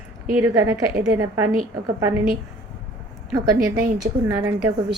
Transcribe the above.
వీరు గనక ఏదైనా ఒక పనిని ఒక నిర్ణయించుకున్నారంటే ఒక.